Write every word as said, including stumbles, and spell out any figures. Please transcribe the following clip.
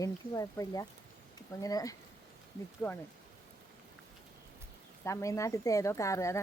എനിക്ക് കുഴപ്പമില്ല. അപ്പം ഇങ്ങനെ നിൽക്കുവാണ്. തമിഴ്നാട്ടിലത്തെ ഏതോ കാറ് അതാണ്.